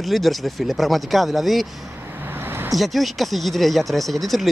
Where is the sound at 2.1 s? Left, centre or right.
Right.